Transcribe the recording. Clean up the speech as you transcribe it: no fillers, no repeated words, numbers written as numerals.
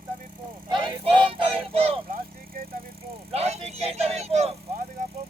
தவிர்ப்போம். தவிர்ப்போம், தவிர்ப்போம். பிளாஸ்டிக்கை தவிர்ப்போம். பிளாஸ்டிக்கை தவிர்ப்போம். பாதுகாப்போம்.